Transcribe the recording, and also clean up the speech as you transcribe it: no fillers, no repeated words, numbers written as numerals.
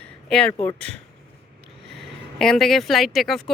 Airport. এখান থেকে flight take off.